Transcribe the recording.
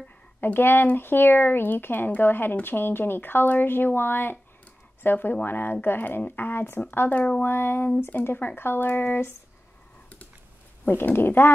Again, here you can go ahead and change any colors you want. So if we want to go ahead and add some other ones in different colors, we can do that.